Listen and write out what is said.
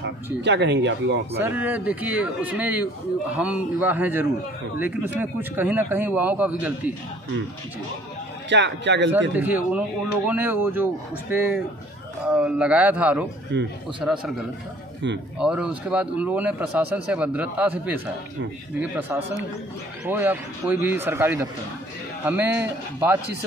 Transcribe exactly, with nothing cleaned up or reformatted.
क्या कहेंगे आप युवाओं के बारे में? सर देखिए, उसमें हम युवा हैं ज़रूर, लेकिन उसमें कुछ कहीं ना कहीं युवाओं का भी गलती है। जी। क्या क्या गलती है? सर देखिए, उन उन लोगों ने वो जो उस पर लगाया था आरोप, वो सरासर गलत था। और उसके बाद उन लोगों ने प्रशासन से अभद्रता से पेश आया। देखिए, प्रशासन हो या कोई भी सरकारी दफ्तर हो, हमें बातचीत से।